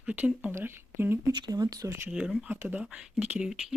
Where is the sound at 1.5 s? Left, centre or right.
Right.